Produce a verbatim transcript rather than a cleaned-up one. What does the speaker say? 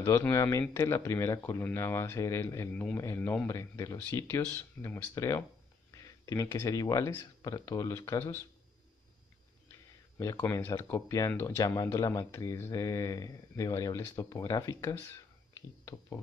Dos nuevamente, la primera columna va a ser el, el, el nombre de los sitios de muestreo. Tienen que ser iguales para todos los casos. Voy a comenzar copiando, llamando la matriz de, de variables topográficas. Aquí.